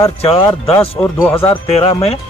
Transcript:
4, 10 और 2013 में।